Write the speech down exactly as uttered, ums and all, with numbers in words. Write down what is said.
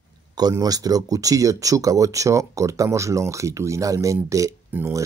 Con nuestro cuchillo chucabocho cortamos longitudinalmente nuestro.